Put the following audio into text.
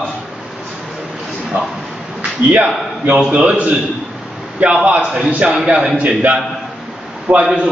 好，一样有格子，要画成像应该很简单，不然就是。